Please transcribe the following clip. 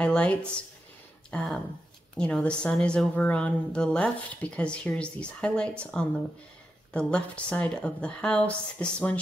Highlights. You know, the sun is over on the left because here's these highlights on the left side of the house. This one